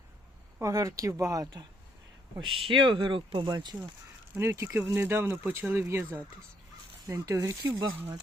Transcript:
Огірків багато. Ось ще огірок побачила. Вони тільки недавно почали в'язатись. Гляньте, огірків багато.